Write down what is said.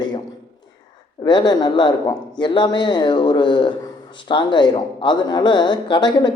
அடையும், வேலை நல்லாயிருக்கும், எல்லாமே ஒரு ஸ்ட்ராங்காயிரும். அதனால் கடக.